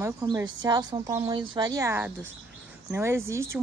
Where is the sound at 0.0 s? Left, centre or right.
Centre.